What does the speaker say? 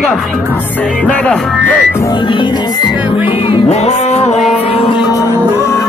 Mega. Whoa.